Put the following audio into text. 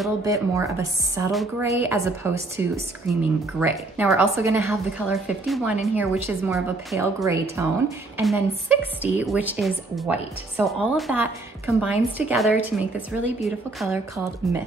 Little bit more of a subtle gray as opposed to screaming gray. Now we're also gonna have the color 51 in here, which is more of a pale gray tone, and then 60, which is white. So all of that combines together to make this really beautiful color called Myth.